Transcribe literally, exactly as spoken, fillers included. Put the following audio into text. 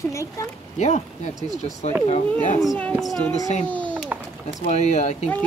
To make them? Yeah, yeah, it tastes just like how, yeah, it's, it's still the same. That's why uh, I think.